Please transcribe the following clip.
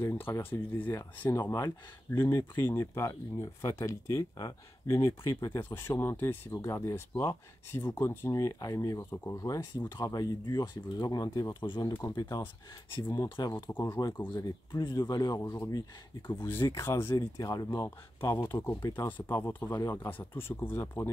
Avez une traversée du désert, c'est normal. Le mépris n'est pas une fatalité, hein. Le mépris peut être surmonté si vous gardez espoir, si vous continuez à aimer votre conjoint, si vous travaillez dur, si vous augmentez votre zone de compétence, si vous montrez à votre conjoint que vous avez plus de valeur aujourd'hui et que vous écrasez littéralement par votre compétence, par votre valeur, grâce à tout ce que vous apprenez.